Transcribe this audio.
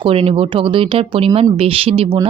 করে নেব। টক দইটার পরিমাণ বেশি দিব না।